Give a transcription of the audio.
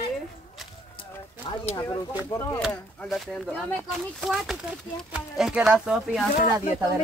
Ay, hija, pero usted por qué anda haciendo? Yo me comí 4 tortillas con Es que la Sofía hace la dieta de